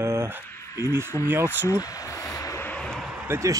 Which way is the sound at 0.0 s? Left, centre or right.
Right.